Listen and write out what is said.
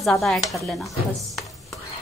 ज़्यादा ऐड कर लेना बस।